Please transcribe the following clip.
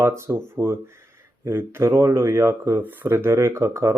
Pałaców Tyrolu, jak Fryderyka.